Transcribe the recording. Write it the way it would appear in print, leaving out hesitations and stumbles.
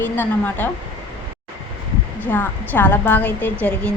అయిందన్నమాట. చాలా బాగా అయితే జరిగింది.